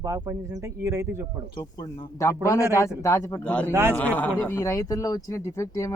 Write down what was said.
బాగా పనిచేసింటే ఈ రైతుకి చెప్పడు. డబ్బాలో దాచిపెట్టుకుంటారు. దాచిపెట్టుకుంటారు. ఈ రైతుల్లో వచ్చిన డిఫెక్ట్.